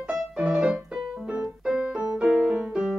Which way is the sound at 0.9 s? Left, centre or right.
Centre.